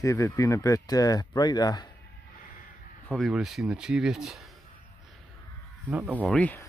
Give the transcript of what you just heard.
If it'd been a bit brighter, probably would have seen the Cheviots. Not to worry.